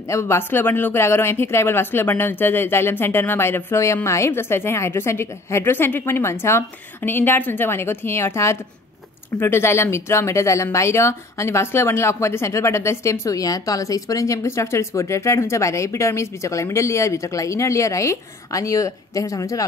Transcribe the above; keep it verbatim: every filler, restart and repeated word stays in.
अब भास्कुलर बन्डलको कुरा गरौँ। एम्फिक्राइबल भास्कुलर बन्डल हुन्छ जाइलम सेन्टरमा, बाहिर फ्लोएममा है, जसलाई चाहिँ हाइड्रोसेन्ट्रिक हाइड्रोसेन्ट्रिक पनि भन्छ। अनि इन्डार्च हुन्छ भनेको थिएँ, अर्थात् प्रोटोजाइलम भित्र, मेटाजाइलम बाहिर। अनि vascular bundle occupy the central part of the stem. So यहाँ तल छ स्पोरेन्जियमको structure, spore tetrad हुन्छ, बाहिर एपिडर्मिस, बिचको लागि मिडल लेयर, भित्रको लागि इनर लेयर है। अनि यो देख्न सक्नुहुन्छ।